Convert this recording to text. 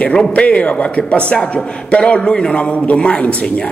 Interrompeva qualche passaggio, però lui non ha voluto mai insegnare.